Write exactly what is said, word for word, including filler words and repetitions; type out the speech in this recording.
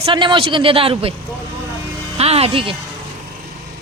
संध्या मावशी दे दहा रुपये. हां हां ठीक आहे.